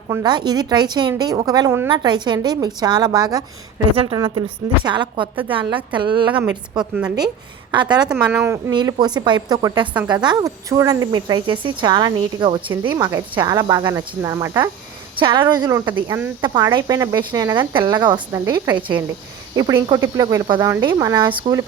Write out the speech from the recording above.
కాకుండా ఇది ట్రై చేయండి. ఒకవేళ ఉన్నా ట్రై చేయండి, మీకు చాలా బాగా రిజల్ట్ అన్నది తెలుస్తుంది. చాలా కొత్త దానిలా తెల్లగా మెరిసిపోతుందండి. ఆ తర్వాత మనం నీళ్ళు పోసి పైప్తో కొట్టేస్తాం కదా, చూడండి మీరు ట్రై చేసి చాలా నీట్గా వచ్చింది. మాకైతే చాలా బాగా నచ్చింది అనమాట. చాలా రోజులు ఉంటుంది, ఎంత పాడైపోయిన బేషన్ అయినా కానీ తెల్లగా వస్తుందండి. ట్రై చేయండి. ఇప్పుడు ఇంకో టిప్లోకి వెళ్ళిపోదామండి. మన స్కూల్.